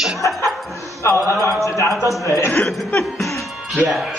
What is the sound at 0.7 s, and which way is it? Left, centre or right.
A man's voice, left.